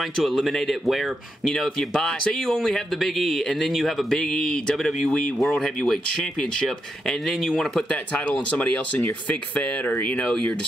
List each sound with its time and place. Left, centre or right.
0.0 s speech: centre
7.9 s speech: centre